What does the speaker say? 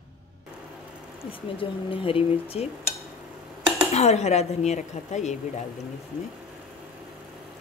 इसमें जो हमने हरी मिर्ची और हरा धनिया रखा था ये भी डाल देंगे इसमें।